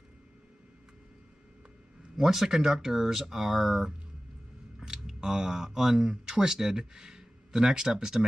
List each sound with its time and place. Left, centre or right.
2.1 s speech: centre